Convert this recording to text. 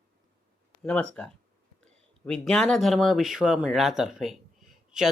नमस्कार. विज्ञानधर्म विश्व मंडळातर्फे.